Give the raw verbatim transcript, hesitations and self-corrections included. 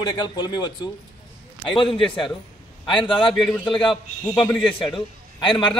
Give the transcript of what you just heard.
మూడు ఎకరాలు పొలం ఇవ్వచ్చు. ఐదోదం చేశారు. ఆయన దాదాపు ఏడు విడతలుగా భూ పంపిణీ చేశాడు. ఆయన మరణ.